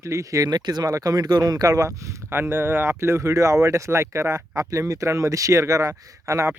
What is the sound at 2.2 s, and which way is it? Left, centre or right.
Speech, right.